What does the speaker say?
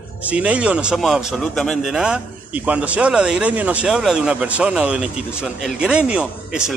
Sin ellos no somos absolutamente nada, y cuando se habla de gremio no se habla de una persona o de una institución. El gremio es el